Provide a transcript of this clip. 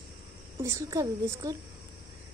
Biscuit খাবি? Biscuit.